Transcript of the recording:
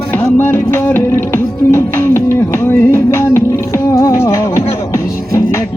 আমার ঘরের কুটুম তুমি হইবানি কও। মিষ্টি।